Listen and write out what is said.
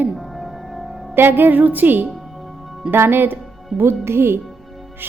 ত্যাগের রুচি, দানের বুদ্ধি।